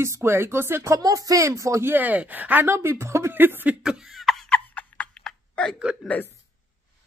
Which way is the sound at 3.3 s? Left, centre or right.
Right.